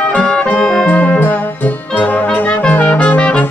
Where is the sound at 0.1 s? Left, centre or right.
Centre.